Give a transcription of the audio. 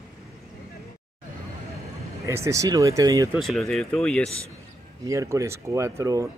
Este es Siloé TV en YouTube, Siloé TV YouTube, y es miércoles 4